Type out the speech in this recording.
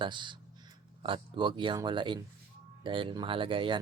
At huwag yang walain dahil mahalaga yan.